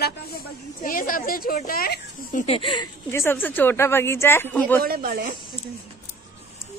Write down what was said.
ये सबसे छोटा है। ये सबसे छोटा बगीचा है। ये थोड़े बड़े हैं।